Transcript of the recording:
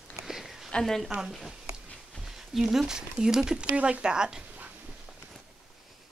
And then you loop it through like that.